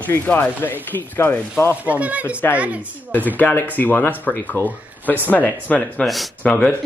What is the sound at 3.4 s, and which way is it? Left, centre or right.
Speech, left.